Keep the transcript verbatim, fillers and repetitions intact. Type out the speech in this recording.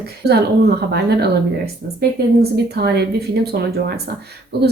Güzel, olumlu haberler alabilirsiniz. Beklediğiniz bir tarih, bir film sonucu varsa bu güzel.